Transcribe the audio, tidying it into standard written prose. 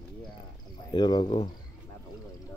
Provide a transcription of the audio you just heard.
Yo loco.